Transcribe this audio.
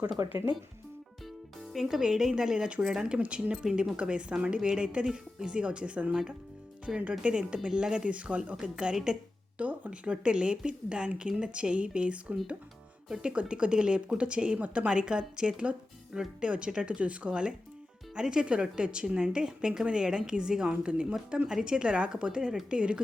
కూడా కొట్టండి. పెంక వేడైందా లేదా చూడడానికి మేము చిన్న పిండి ముక్క వేస్తామండి. వేడైతే అది ఈజీగా వచ్చేస్తుంది అనమాట. చూడండి, రొట్టెని ఎంత మెల్లగా తీసుకోవాలి. ఒక గరిటెతో రొట్టె లేపి దాని కింద చెయ్యి వేసుకుంటూ రొట్టె కొద్ది కొద్దిగా లేపుకుంటూ చెయ్యి మొత్తం చేతిలో రొట్టె వచ్చేటట్టు చూసుకోవాలి. అరిచేతిలో రొట్టె వచ్చిందంటే పెంక మీద వేయడానికి ఈజీగా ఉంటుంది. మొత్తం అరిచేతిలో రాకపోతే రొట్టె.